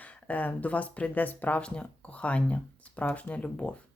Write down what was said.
До вас прийде справжнє кохання, справжня любов.